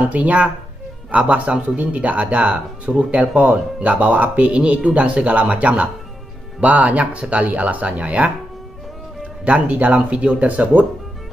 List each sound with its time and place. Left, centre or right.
0.1 s speech: right
4.5 s speech: right